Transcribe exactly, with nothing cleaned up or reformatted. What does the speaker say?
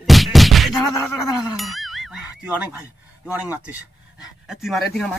দাঁড়া দাঁড়া দাঁড়া দাঁড়া দাঁড়া, তুই অনেক ভাই, তুই অনেক মারছিস, তুই মার, এদিকে মার।